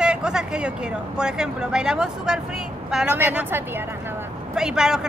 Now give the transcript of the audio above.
Cosas que yo quiero. Por ejemplo, bailamos Sugar Free para los que no No me gusta Tiara, nada. Y para los que